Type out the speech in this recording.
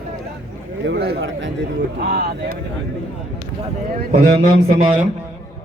11-ാം സമ്മാനം.